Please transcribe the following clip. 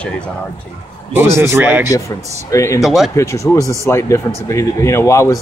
He's on our team. What was his reaction? Difference in the two pitchers? What was the slight difference? You know, why was